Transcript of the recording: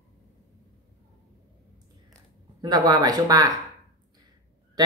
Chúng ta qua bài số 3.